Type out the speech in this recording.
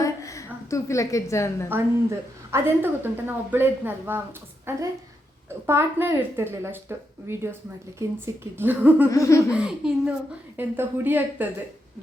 ತೂಪಿಲ ಕೆಜ್ಜ ಅಂದ. ಅಂದ್ ಅದೆಂತ ಗೊತ್ತುಂಟ, ನಾವು ಒಬ್ಬಳೇ ಇದ್ನಲ್ವಾ, ಅಂದರೆ ಪಾರ್ಟ್ನರ್ ಇರ್ತಿರ್ಲಿಲ್ಲ ಅಷ್ಟು ವೀಡಿಯೋಸ್ ಮಾಡ್ಲಿಕ್ಕೆ. ಇನ್ನು ಸಿಕ್ಕಿದ್ಲು, ಇನ್ನು ಎಂತ ಹುಡಿ ಆಗ್ತದೆ.